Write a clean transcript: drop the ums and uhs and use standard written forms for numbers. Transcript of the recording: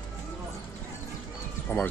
Amma.